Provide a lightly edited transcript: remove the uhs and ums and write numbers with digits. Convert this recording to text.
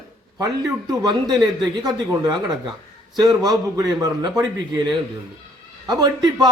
பள்ளி விட்டு வந்த நேரத்தைக்கு கத்தி கொண்டு தான் கிடக்கான். சேர் வகுப்புக்குள்ளேயும் வரல, படிப்பிக்கலேன்னு சொல்லி. அப்போ எட்டி.